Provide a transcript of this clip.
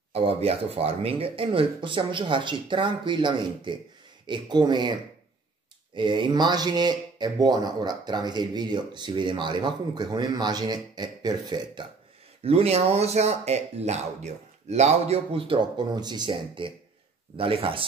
Ho avviato Farming e noi possiamo giocarci tranquillamente e come immagine è buona. Ora tramite il video si vede male, ma comunque come immagine è perfetta. L'unica cosa è l'audio. L'audio purtroppo non si sente dalle casse.